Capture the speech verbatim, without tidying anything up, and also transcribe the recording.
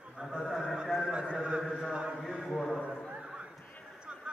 На татами пять победу одержал Егоров.